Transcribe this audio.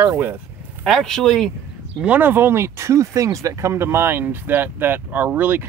With. Actually, one of only two things that come to mind that are really